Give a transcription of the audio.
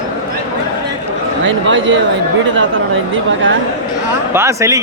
ఆయన బాగా ఆయన బీడి తాగుతున్నాడు, ఆయన బాగా. బాగా చలి.